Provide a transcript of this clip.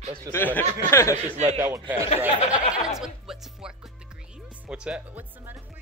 Let's just let that one pass, right? Again, it's what's fork with the greens? What's that? What's the metaphor?